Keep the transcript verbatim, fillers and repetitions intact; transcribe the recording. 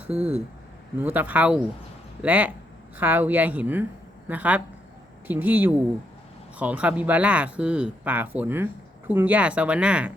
คือ หนูตะเภา และคาเวียร์หินนะครับ ถิ่นที่อยู่ของคาปิบาร่าคือป่าฝน ทุ่งหญ้าสะวันนา